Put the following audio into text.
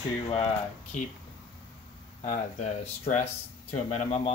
To keep the stress to a minimum.